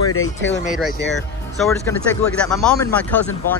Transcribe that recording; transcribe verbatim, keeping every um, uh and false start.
eight eight TaylorMade right there. So we're just gonna take a look at that. My mom and my cousin Bonnie.